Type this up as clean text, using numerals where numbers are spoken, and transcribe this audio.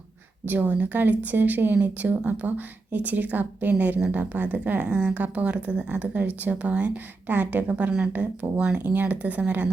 ജോനു കളിച്ച് ക്ഷീണിച്ചു. അപ്പോൾ ഇച്ചിരി കപ്പ ഉണ്ടായിരുന്നു കേട്ടോ. അപ്പോൾ അത് കപ്പ വറുത്തത് അത് കഴിച്ചു. അപ്പോൾ അവൻ ടാറ്റയൊക്കെ പറഞ്ഞിട്ട് പോവാണ്. ഇനി അടുത്ത ദിവസം വരാമെന്ന്.